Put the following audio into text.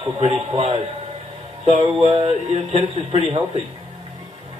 For British players. So, tennis is pretty healthy.